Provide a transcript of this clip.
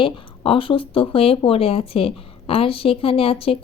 অসুস্থ হয়ে পড়ে আছে, আর সেখানে আছে।